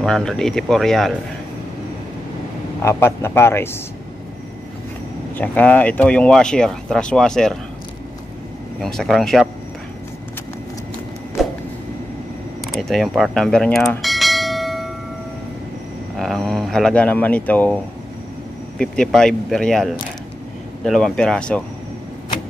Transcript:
184 riyal. Apat na pares. Tsaka ito yung washer, thrust washer. Yung sa crankshaft. Ito yung part number niya. Ang halaga naman nito 55 riyal. Dalawang piraso.